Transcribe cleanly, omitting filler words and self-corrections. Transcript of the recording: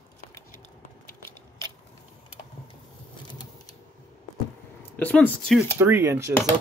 This one's 2-3 inches.